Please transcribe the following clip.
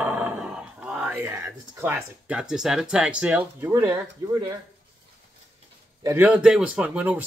Oh yeah, this is classic. Got this at a tag sale. You were there. You were there. Yeah, the other day was fun. Went over.